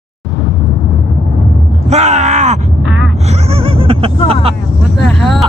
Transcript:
Ah! What the hell?